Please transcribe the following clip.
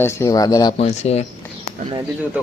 છે, વાદળા પણ છે. અને બીજું તો.